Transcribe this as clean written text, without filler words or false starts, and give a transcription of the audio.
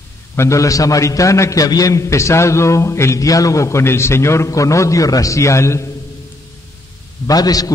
Cuando la samaritana que había empezado el diálogo con el Señor con odio racial, va descubriendo